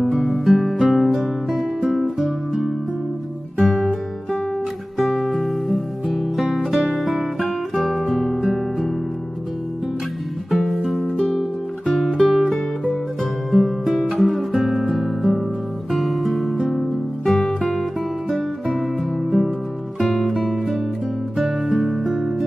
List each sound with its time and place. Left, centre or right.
0.2 s music: centre
4.9 s music: centre
10.5 s music: centre
19.3 s music: centre
22.0 s music: centre